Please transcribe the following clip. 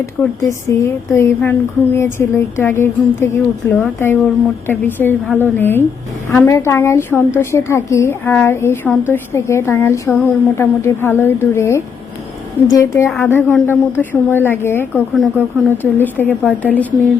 করতেছি। তো ইভান ঘুমিয়েছিল, একটু আগে ঘুম থেকে উঠলো, তাই ওর মুডটা বিশেষ ভালো নেই। আমরা টাঙ্গাইল সন্তোষে থাকি, আর এই সন্তোষ থেকে টাঙ্গাইল শহর মোটামুটি ভালোই দূরে, যেতে আধা ঘন্টা মতো সময় লাগে, কখনো কখনো 40 থেকে 45 মিনিট।